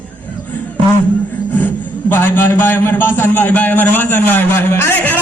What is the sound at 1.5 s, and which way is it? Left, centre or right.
Music, left.